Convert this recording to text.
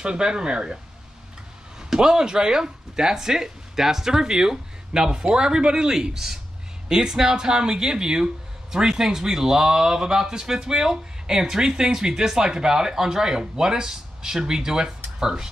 For the bedroom area. Well, Andrea, that's it. That's the review. Now, before everybody leaves, it's now time we give you 3 things we love about this fifth wheel and 3 things we dislike about it. Andrea, what should we do it first?